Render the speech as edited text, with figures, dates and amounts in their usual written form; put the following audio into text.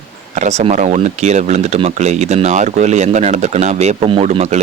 அரச மரம் ஒன்று கீழே விழுந்துட்டு மக்களே. இது நாகர்கோயில் எங்கே நடந்திருக்குன்னா வேப்பமூடு மக்களே.